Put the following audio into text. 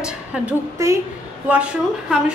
ঢুকতেই ওয়াশরুম। আমি।